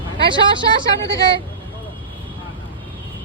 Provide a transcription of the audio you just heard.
এই সর সর সামনে থেকে।